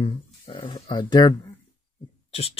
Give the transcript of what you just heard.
Just